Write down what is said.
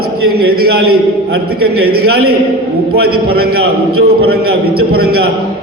రాజకీయంగా ఎదగాలి, ఆర్థికంగా ఎదగాలి, ఉపాధి పరంగా, ఉద్యోగ పరంగా, విద్య పరంగా.